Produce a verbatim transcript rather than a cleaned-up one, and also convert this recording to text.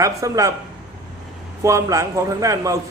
ครับสำหรับ ฟอร์มหลังของทางด้านเมา